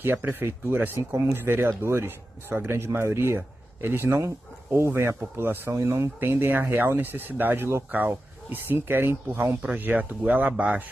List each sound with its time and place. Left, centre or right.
0.0 s speech: right
5.7 s speech: right
6.1 s speech: right